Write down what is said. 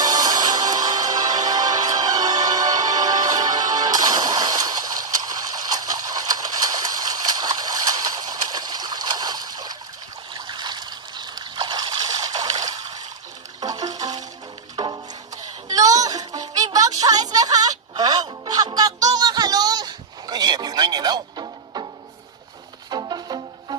ลุง มี bok choy ไหมคะ ฮะ ผักกวางตุ้งอะค่ะลุง ก็เหยียบอยู่นั่นไงแล้ว